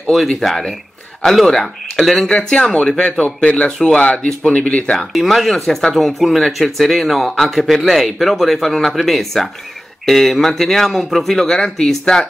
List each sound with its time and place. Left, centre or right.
0.1 s speech: centre
2.2 s speech: left
3.0 s a man's voice: left
4.2 s speech: centre
4.5 s a man's voice: left
4.9 s speech: centre